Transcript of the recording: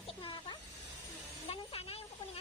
Nga ako. Ganun sana yung kukunin.